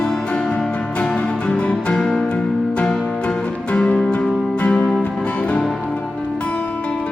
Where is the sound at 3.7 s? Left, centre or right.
Left.